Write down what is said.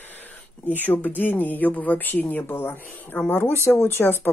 Еще бы день, ее бы вообще не было. А Маруся вот сейчас.